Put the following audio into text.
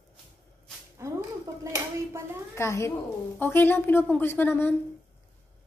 Ano, magpa-fly away pala. Kahit, Oo. Okay lang, pinupunggos ko naman.